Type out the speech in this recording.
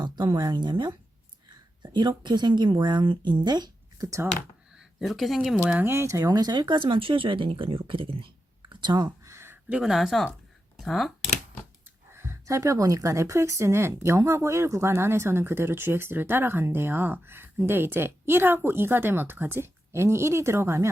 어떤 모양이냐면 이렇게 생긴 모양인데, 그쵸? 이렇게 생긴 모양에 자, 0에서 1까지만 취해줘야 되니까 이렇게 되겠네. 그쵸? 그리고 나서 자, 살펴보니까 fx는 0하고 1 구간 안에서는 그대로 gx를 따라간대요. 근데 이제 1하고 2가 되면 어떡하지? n이 1이 들어가면.